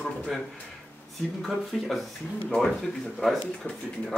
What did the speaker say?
Gruppe siebenköpfig, also sieben Leute dieser 30-köpfigen.